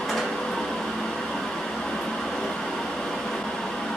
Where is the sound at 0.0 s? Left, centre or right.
Centre.